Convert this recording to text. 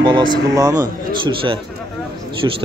Bola sigirlarni tushirishda.